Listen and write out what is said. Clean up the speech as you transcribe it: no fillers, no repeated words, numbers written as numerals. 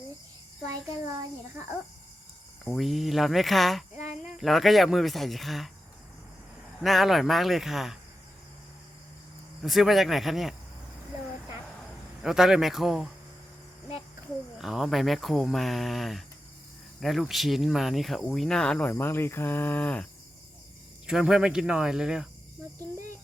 ไฟก็ร้อนอยู่นะคะ เออ อุ้ยร้อนไหมคะ ร้อนนะ เราก็อย่าเอามือไปใส่สิคะ น่าอร่อยมากเลยค่ะหนูซื้อมาจากไหนคะเนี่ย โลตัส โลตัสหรือแมคโคร แมคโคร อ๋อไปแมคโครมา ได้ลูกชิ้นมานี่ค่ะ อุ้ยน่าอร่อยมากเลยค่ะ ชวนเพื่อนมากินหน่อยเร็ว มากินด้วย